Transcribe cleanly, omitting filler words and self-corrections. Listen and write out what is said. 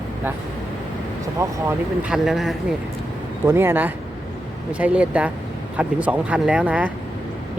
นะ เฉพาะคอนี่เป็นพันแล้วนะฮะนี่ ตัวเนี้ยนะ ไม่ใช่เล่นนะ1,000 ถึง 2,000แล้วนะ